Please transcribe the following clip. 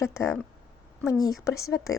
Мені їх присвятити.